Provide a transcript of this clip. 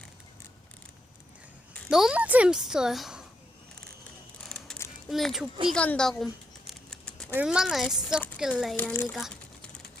너무 재밌어요. 오늘 조비 간다고 얼마나 애썼길래 연이가.